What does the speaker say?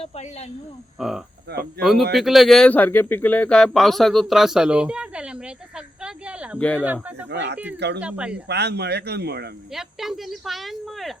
पडला न्हू. हा, अंदू पिकले गे, सारखे पिकले काय पावसाचो त्रास जालो? पिड्ड्यार जाले मरे, तो सगळा गेला. गेला. म्हणून आमकां तो हातीत काडून पयटीन पडला. पायान मळ, एकल्यान मळ आमी. एकट्यान त्यांनी पायान मळला.